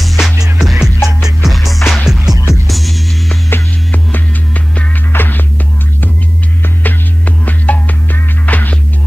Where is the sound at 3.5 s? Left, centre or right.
Left.